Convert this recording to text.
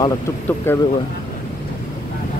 Tuk-tuk everywhere.